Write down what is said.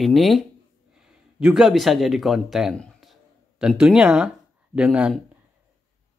Ini juga bisa jadi konten. Tentunya dengan